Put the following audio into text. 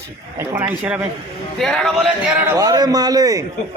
7900 रुपये. 13 डबल आहे, 13 डबल. अरे माले.